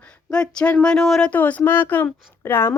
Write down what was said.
गच्छन् मनोरथोऽस्माकं राम.